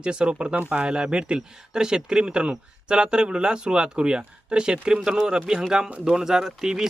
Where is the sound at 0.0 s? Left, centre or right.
Right.